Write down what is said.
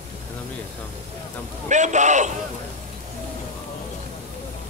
免报。